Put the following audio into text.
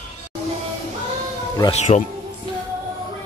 Restaurant.